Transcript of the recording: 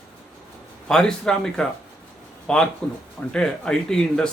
పారిశ్రామిక పార్కును, అంటే IT.